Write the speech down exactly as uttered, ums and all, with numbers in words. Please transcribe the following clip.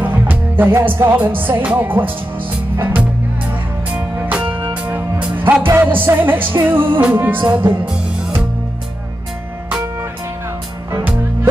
They ask all them same old questions. I gave the same excuse I did.